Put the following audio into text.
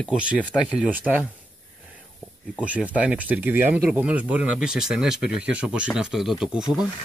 27 χιλιοστά, 27 είναι εξωτερική διάμετρο, επομένως μπορεί να μπει σε στενές περιοχές όπως είναι αυτό εδώ το κούφωμα.